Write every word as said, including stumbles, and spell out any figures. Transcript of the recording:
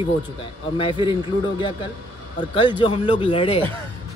हो चुका है और मैं फिर इंक्लूड हो गया कल। और कल जो हम लोग लड़े।